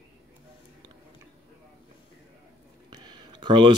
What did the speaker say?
Carlos